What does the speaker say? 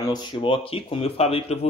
Nosso jiló aqui, como eu falei para